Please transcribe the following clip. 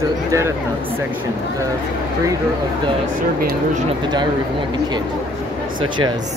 The Deteta section, the creator of the Serbian version of the Diary of a Wimpy Kid, such as